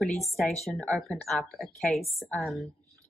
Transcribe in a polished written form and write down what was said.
Police Station open up a case.